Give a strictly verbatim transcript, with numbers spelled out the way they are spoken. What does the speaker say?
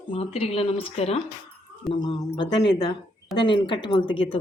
ಮಾತ್ರಿಗಳ ನಮಸ್ಕಾರ. ನಮ್ಮ ಬದನೆದ ಬದನೆಯನ್ನು ಕಟ್ ಮಲ್ತ್.